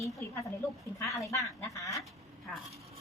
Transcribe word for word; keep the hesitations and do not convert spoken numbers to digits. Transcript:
ผลิตภัณฑ์สำเร็จรูปสินค้าอะไรบ้างนะคะ ค่ะ